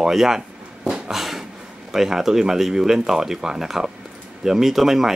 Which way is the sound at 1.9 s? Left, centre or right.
Centre.